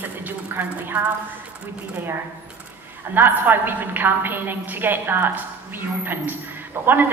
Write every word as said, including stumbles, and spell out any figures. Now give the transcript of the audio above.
That they don't currently have would be there. And that's why we've been campaigning to get that reopened. But one of the